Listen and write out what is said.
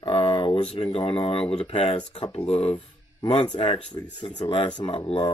What's been going on over the past couple of months, actually, since the last time I vlogged.